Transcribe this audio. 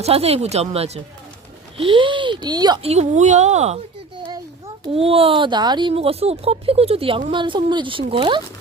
자세히 보자, 엄마 좀. 이야, 이거 뭐야? 우와, 나리모가 수호 퍼피 구조대 양말을 선물해 주신 거야?